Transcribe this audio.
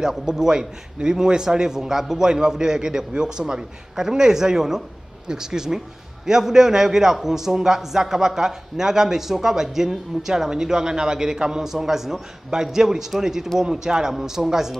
Ku Bobi Wine ne bimuweesa level nga Bobi Wine bavuddeyo bayogedde ku byokusoma bye. Kati munayezayo ono, excuse me, yavuddeyo n'ayogera ku nsonga za Kabaka n'agamba ekisooka bajje mukyala amanyiddwa nga Naabagereka mu nsonga zino, bajje buli kitonde ekiyitibwa omukyala mu nsonga zino.